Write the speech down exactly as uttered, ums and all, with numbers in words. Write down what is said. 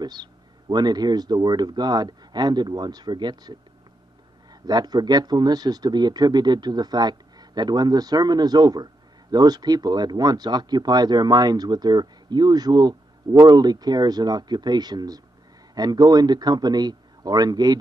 When it hears the word of God and at once forgets it. That forgetfulness is to be attributed to the fact that when the sermon is over, those people at once occupy their minds with their usual worldly cares and occupations, and go into company or engage.